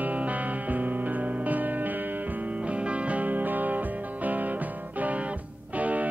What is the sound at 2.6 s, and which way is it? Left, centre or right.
Music, right.